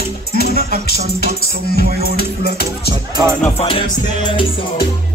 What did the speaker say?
Man a action pack, some boy only full of tough chat. Enough of them stay so.